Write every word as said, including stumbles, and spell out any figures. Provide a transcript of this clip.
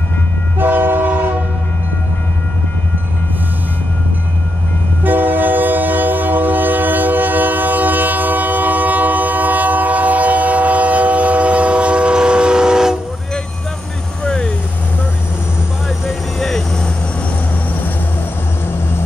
forty-eight seventy-three, thirty-five eighty-eight.